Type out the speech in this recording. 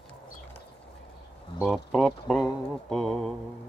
Ba, ba, ba, ba.